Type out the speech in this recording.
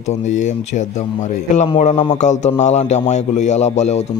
ఏం చేద్దాం మరి? ఇలా మూఢనమ్మకాలతో నాలాంటి అమాయకులు ఎలా బలవుతున్నారు?